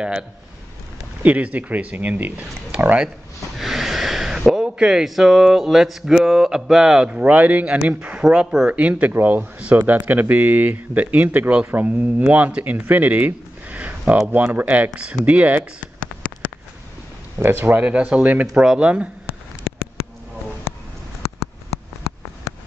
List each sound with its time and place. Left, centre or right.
1.2 s speech: right
2.7 s a sound: centre
3.5 s snort: centre
4.6 s speech: centre
7.1 s speech: centre
8.7 s speech: centre
12.8 s a sound: right
14.2 s speech: right
16.2 s a sound: left
17.4 s speech: right
17.8 s speech: centre
18.5 s speech: centre
18.8 s speech: centre